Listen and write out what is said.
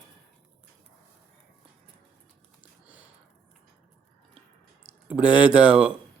ఇప్పుడు ఏదైతే